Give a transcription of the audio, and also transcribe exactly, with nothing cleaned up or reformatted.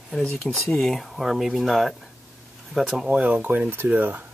And as you can see, or maybe not, I got some oil going into the